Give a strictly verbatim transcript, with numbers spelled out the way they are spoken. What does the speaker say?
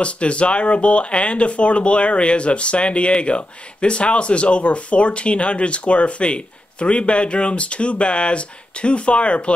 Desirable and affordable areas of San Diego. This house is over fourteen hundred square feet, three bedrooms, two baths, two fireplaces.